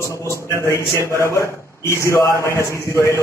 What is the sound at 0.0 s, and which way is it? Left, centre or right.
A man's voice, left.